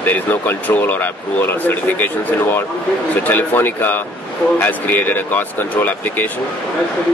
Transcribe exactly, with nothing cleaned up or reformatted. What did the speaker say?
There is no control or approval or certifications involved. So Telefonica has created a cost control application.